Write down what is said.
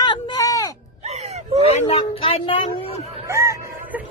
Anak ka ng.